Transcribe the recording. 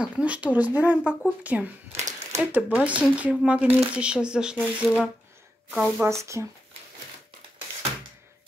Так, ну что, разбираем покупки. Это басеньки в магните. Сейчас зашла, взяла колбаски.